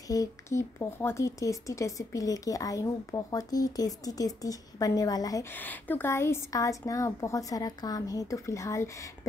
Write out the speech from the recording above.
की बहुत ही tasty recipe लेके आई हूँ। बहुत ही टेस्टी टेस्टी बनने वाला है। तो गाइस आज ना बहुत सारा काम है, तो फ़िलहाल।